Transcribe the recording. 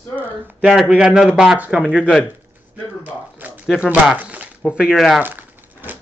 Sir. Derek, we got another box coming. You're good. Different box. Different box. We'll figure it out.